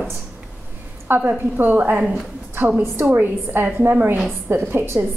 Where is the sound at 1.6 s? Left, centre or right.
Right.